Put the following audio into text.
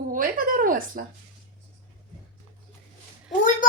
Ого, яка доросла. Ой,